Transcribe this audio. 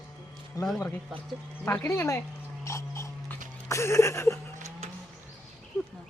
എന്നാ പറക്കി. പറിച്ചു. പറക്കടി കണ്ണേ.